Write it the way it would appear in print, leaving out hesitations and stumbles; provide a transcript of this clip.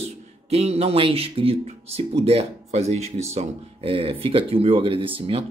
Quem não é inscrito, se puder fazer a inscrição, fica aqui o meu agradecimento.